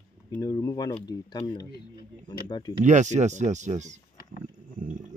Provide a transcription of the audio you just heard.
You know, remove one of the terminals on the battery. Yes.